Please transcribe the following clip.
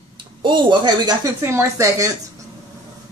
Ooh, okay, we got 15 more seconds.